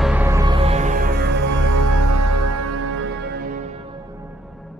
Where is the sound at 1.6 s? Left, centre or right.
Right.